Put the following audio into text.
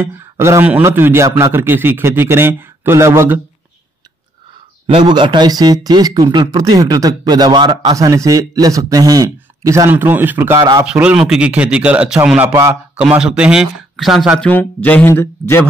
अगर हम उन्नत विधि अपना करके इसकी खेती करें तो लगभग 28 से 30 क्विंटल प्रति हेक्टेयर तक पैदावार आसानी से ले सकते हैं। किसान मित्रों, इस प्रकार आप सूरजमुखी की खेती कर अच्छा मुनाफा कमा सकते हैं। किसान साथियों, जय हिंद, जय भारत।